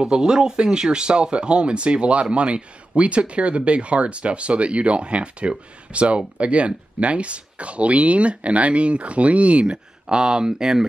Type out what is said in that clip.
The little things yourself at home and save a lot of money. We took care of the big hard stuff so that you don't have to. So again, nice, clean, and I mean clean, and